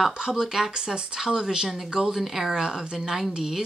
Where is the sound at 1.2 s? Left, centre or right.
Centre.